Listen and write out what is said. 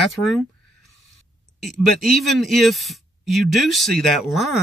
Bathroom. But even if you do see that line,